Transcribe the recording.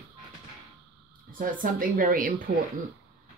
So it's something very important.